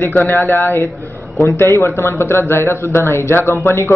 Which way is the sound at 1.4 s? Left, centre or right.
Left.